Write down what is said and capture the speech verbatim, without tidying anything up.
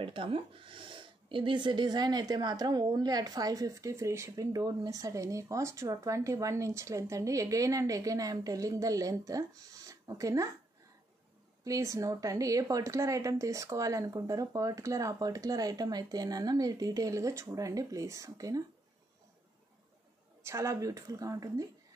పెడతాము. ఇది డిజైన్ అయితే మాత్రం only at five fifty free shipping. Don't miss at any cost. Twenty one inch length అండి. Again and again I'm telling the length, ఓకేనా? Please note అండి. ఏ particular item తీసుకోవాలనుకుంటారో particular ఆ particular item అయితేనన్నా మీరు డీటెయిల్గా చూడండి ప్లీజ్, ఓకేనా? చాలా బ్యూటిఫుల్గా ఉంటుంది.